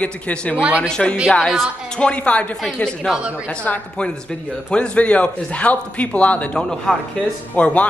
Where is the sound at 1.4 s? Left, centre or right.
Centre.